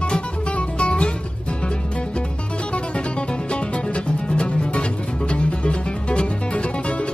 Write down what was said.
(no speech)